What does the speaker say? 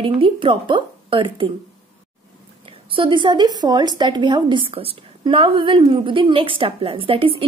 The proper earthing. So these are the faults that we have discussed. Now we will move to the next appliance, that is